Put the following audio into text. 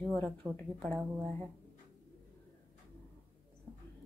और अखरोट भी पड़ा हुआ है।